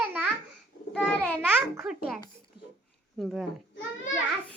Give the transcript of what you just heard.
ना तर आहे ना खोटी असते. बर. ही.